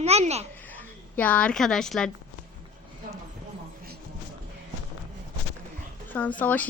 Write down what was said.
Ne? Ya arkadaşlar. Şu an savaş.